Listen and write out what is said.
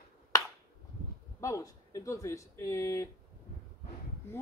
Vamos, entonces,